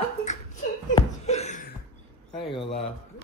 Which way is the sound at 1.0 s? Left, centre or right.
Centre.